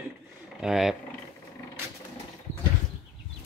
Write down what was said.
All right.